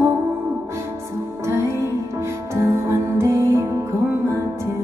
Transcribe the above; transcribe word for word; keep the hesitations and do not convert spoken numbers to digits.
So tight till one day you come out.